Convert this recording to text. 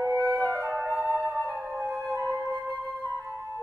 (no speech)